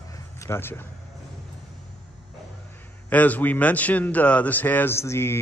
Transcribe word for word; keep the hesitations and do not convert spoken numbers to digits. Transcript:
Gotcha. As we mentioned, uh, this has the